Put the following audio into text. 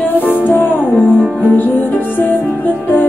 Star Vision of sin, but they.